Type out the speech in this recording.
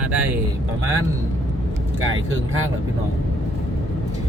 ได้ประมาณ ก่ายครึ่งทางแล้วพี่น้อง